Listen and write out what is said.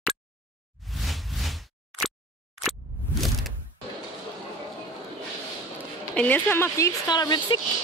الناس لما بتيجي تستغرب لبسك.